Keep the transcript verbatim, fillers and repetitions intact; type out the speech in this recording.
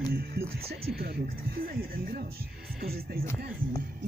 Lub trzeci produkt za jeden grosz. Skorzystaj z okazji.